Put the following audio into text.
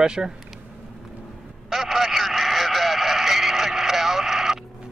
Pressure? Oil pressure is at 86 pounds.